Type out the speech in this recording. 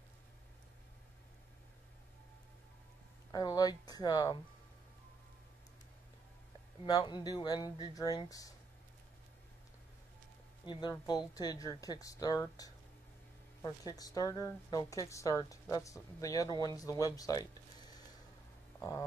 I like Mountain Dew energy drinks, either Voltage or Kickstart, or Kickstarter? No, Kickstart. That's the other one's the website.